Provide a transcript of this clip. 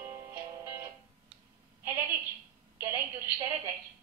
Hələlik, gələn görüşlərədək.